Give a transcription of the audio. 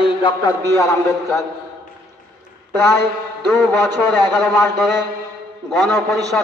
Doctor B.R. Ambedkar. প্রায় 2 বছর 11 মাস ধরে গণপরিষদ।